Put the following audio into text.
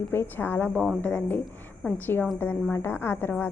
చాలా బాగుంటుందండి, మంచిగా ఉంటుంది అనమాట. ఆ తర్వాత.